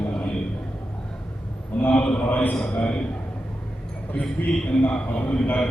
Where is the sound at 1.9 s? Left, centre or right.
Left.